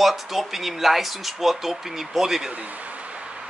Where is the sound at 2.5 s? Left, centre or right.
Right.